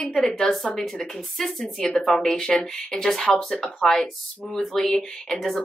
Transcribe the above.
Think that it does something to the consistency of the foundation and just helps it apply smoothly and doesn't